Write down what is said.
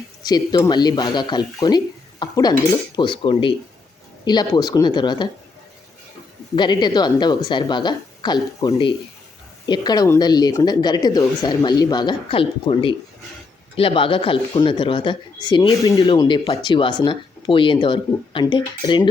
చేత్తో మళ్ళీ బాగా కలుపుకొని అప్పుడు అందులో పోసుకోండి. ఇలా పోసుకున్న తర్వాత గరిటెతో అంతా ఒకసారి బాగా కలుపుకోండి. ఎక్కడ ఉండలు లేకుండా గరిటెతో ఒకసారి మళ్ళీ బాగా కలుపుకోండి. ఇలా బాగా కలుపుకున్న తర్వాత శనగపిండిలో ఉండే పచ్చి వాసన పోయేంత వరకు, అంటే 2